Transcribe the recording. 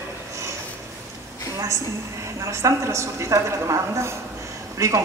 Nonostante l'assurdità della domanda, lui con